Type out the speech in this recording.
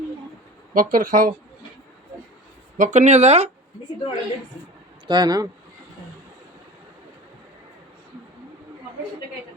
বক্কর খাও, বক্কর নিয়ে যা। তাই না?